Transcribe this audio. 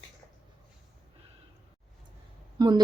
ముందు.